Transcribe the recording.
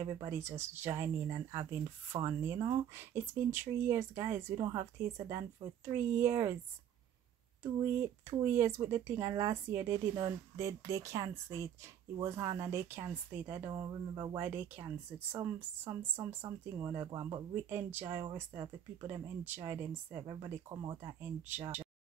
Everybody just joining and having fun, you know. It's been 3 years, guys. We don't have Taste of Dan for 3 years. 2 years with the thing, and last year they didn't, they canceled it. It was on and they canceled it. I don't remember why they canceled. Something wanna go on, but we enjoy ourselves. The people them enjoy themselves. Everybody come out and enjoy.